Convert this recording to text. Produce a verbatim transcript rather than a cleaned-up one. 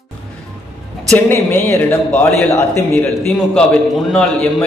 சென்னை மேயரிடம் பாலியல் அத்துமீறல் திமுகவின் முன்னாள் எம்.